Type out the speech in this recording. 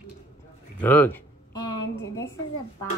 Good. And this is a box.